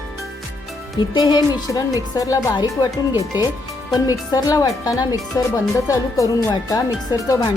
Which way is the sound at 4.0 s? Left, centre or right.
Centre.